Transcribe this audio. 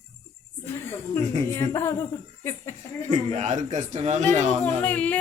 நீ ஏன்டா அழுவுற? யாரு கஷ்டம்னாலும் நான் ஒன்றும் இல்லை.